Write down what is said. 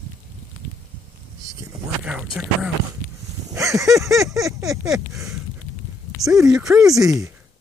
She's getting a workout. Check her out. Sadie, you're crazy.